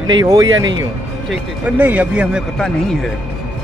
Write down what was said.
नहीं हो या नहीं हो? ठीक। नहीं, अभी हमें पता नहीं है।